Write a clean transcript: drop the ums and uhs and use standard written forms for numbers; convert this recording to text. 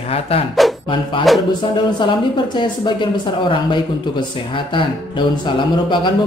Kesehatan. Manfaat rebusan daun salam dipercaya sebagian besar orang baik untuk kesehatan. Daun salam merupakan